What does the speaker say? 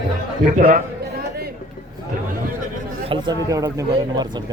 तिसरा. खालचा बी तेवढाच नाही बरं, वरचा.